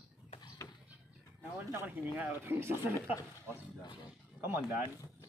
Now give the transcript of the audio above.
Nawalan ako ng hininga. Come on, Dan.